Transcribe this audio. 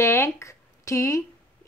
Denk, T.